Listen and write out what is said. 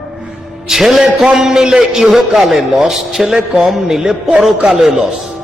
ছেলে কম নিলে ইহকালে লস, ছেলে কম নিলে পরকালে লস।